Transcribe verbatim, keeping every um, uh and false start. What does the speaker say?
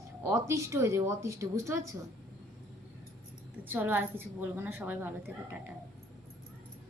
অতিষ্ঠ হয়ে যাবে, অতিষ্ঠ, বুঝতে পারছো তো? চলো আর কিছু বলবো না, সবাই ভালো থেকো, টাটা।